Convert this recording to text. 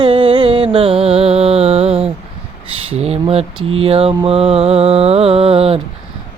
না, সে মাটি আমার।